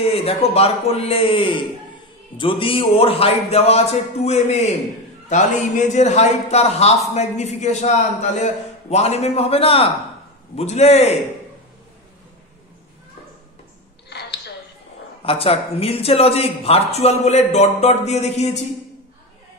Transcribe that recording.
দেখো, বার করলে যদি ওর হাইট দেওয়া আছে 2 mm, তাহলে ইমেজের হাইট তার হাফ ম্যাগনিফিকেশন, তাহলে 1 mm হবে না? বুঝলে? হ্যাঁ স্যার। আচ্ছা, মিলছে লজিক? ভার্চুয়াল বলে ডট ডট দিয়ে দেখিয়েছি।